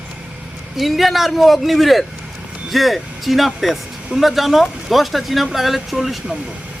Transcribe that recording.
Indian army অগ্নিবীরের যে চিন up test, তোমরা জানো 10টা চিন আপ লাগালে 40 নম্বর।